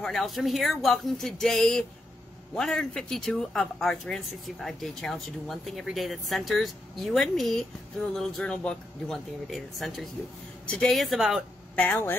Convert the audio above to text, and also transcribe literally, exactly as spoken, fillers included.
Horne Elstrom here. Welcome to day one hundred fifty-two of our three hundred sixty-five day challenge to do one thing every day that centers you and me through the little journal book, Do One Thing Every Day That Centers You. Today is about balance.